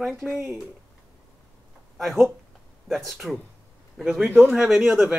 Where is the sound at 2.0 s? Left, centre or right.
Centre.